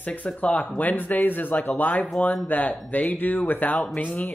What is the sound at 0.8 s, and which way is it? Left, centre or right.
Speech, left.